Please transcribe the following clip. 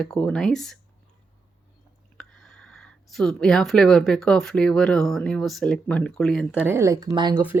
Cone ice. So ಯಾವ flavour ಬೇಕೋ ಆ ಫ್ಲೇವರ್ ನೀವು ಸೆಲೆಕ್ಟ್ ಮಾಡ್ಕೊಳ್ಳಿ ಅಂತಾರೆ, ಲೈಕ್ ಮ್ಯಾಂಗೋ.